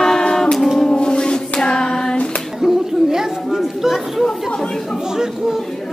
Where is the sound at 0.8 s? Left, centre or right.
Left.